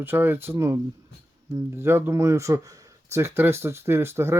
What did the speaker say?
Получається, ну, я думаю, що цих 300-400 гривень.